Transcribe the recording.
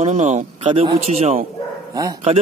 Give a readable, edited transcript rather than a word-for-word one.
Não. Cadê o botijão? Hã? Cadê?